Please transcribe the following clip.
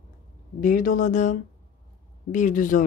Bir doladım, bir düz ördüm.